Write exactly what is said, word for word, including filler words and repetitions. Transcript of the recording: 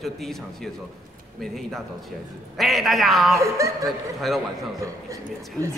就第一场戏的时候，每天一大早起来是，哎，大家好，在拍到晚上的时候已经变这样子。